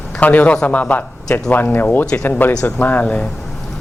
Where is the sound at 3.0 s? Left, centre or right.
Centre.